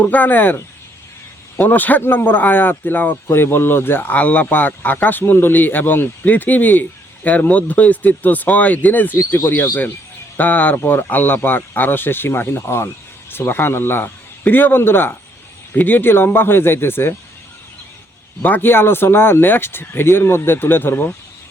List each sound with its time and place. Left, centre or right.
0.0 s speech: left
1.5 s speech: left
10.3 s speech: left
18.4 s speech: left